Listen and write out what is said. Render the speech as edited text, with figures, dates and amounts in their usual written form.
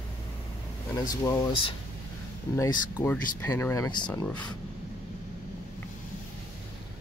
And as well as a nice gorgeous panoramic sunroof.